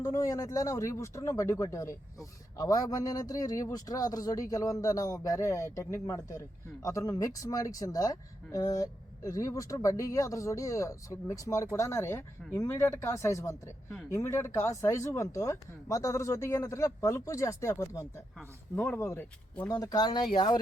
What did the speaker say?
ಏನೈತ್ಲ, ನಾವು ರೀಬೂಸ್ಟರ್ನ ಬಡ್ಡಿ ಕೊಟ್ಟೇವ್ರಿ. ಅವಾಗ ಬಂದೇನೈತ್ರಿ, ರೀಬೂಸ್ಟರ್ ಅದ್ರ ಜೋಡಿ ಕೆಲವೊಂದು ನಾವು ಬೇರೆ ಟೆಕ್ನಿಕ್ ಮಾಡ್ತೇವ್ರಿ. ಅದ್ರನ್ನ ಮಿಕ್ಸ್ ಮಾಡಿಕ್ಸಿಂದ ರೀಬೂಸ್ಟರ್ ಬಡ್ಡಿಗೆ ಅದ್ರ ಜೋಡಿ ಸ್ವಲ್ಪ ಮಿಕ್ಸ್ ಮಾಡಿ ಕೊಡೋಣ ರೀ. ಇಮ್ಮಿಡಿಯೇಟ್ ಕಾ ಸೈಜ್ ಬಂತ್ರಿ. ಇಮ್ಮಿಡಿಯೇಟ್ ಕಾ ಸೈಜು ಬಂತು. ಮತ್ತು ಅದ್ರ ಜೊತೆಗೆ ಏನೈತ್ರಲ್ಲ, ಪಲ್ಪು ಜಾಸ್ತಿ ಹಾಕೋತ್ ಬಂತ. ನೋಡ್ಬೋದ್ರಿ, ಒಂದೊಂದು ಕಾಲ್ನ್ಯಾಗ ಯಾವ.